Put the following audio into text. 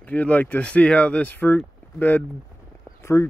If you'd like to see how this fruit